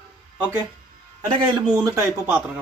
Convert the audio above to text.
Okay, എന്റെ കയ്യിൽ മൂന്ന് ടൈപ്പ് പാത്രങ്ങൾ.